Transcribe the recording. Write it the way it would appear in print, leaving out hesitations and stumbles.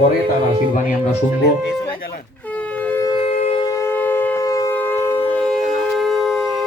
পরে তার আশীর্বাণী আমরা শুনবো।